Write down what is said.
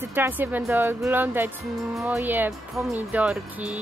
Czasie będę oglądać moje pomidorki.